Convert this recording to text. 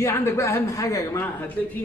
في عندك بقى اهم حاجة يا جماعة، هتلاقي في.